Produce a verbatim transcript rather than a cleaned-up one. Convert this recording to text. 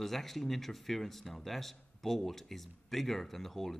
There's actually an interference now. That bolt is bigger than the hole.